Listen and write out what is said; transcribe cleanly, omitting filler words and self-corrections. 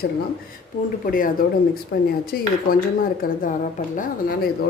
பூண்டு பொடி அதோடு மிக்ஸ் பண்ணியாச்சு. இது கொஞ்சமாக இருக்கிறது அரைப்படல, அதனால் இதோட.